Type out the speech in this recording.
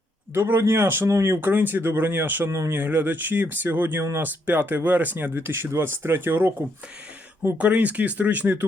Доброго дня, шановні українці, доброго дня, шановні глядачі. Сьогодні у нас 5 вересня 2023 року. Український історичний